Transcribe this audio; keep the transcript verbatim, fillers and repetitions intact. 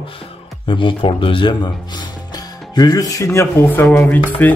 Mais bon, pour le deuxième, je vais juste finir pour vous faire voir vite fait.